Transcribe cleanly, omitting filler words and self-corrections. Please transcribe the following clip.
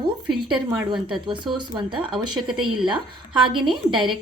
Filter ಮಾಡುವಂಥ ಅಥವಾ ಸೋಸುವಂಥ ಅವಶ್ಯಕತೆ ಇಲ್ಲ, ಹಾಗೆಯೇ ಡೈರೆಕ್ಟ್.